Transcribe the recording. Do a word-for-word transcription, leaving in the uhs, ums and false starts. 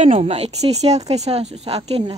Ano, maiksi siya kaysa sa akin.